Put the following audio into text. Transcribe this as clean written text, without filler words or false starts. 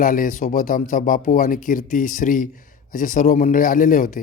आले. सोबत आमचा बापू आणि कीर्ती, श्री असे सर्व मंडळी आलेले होते.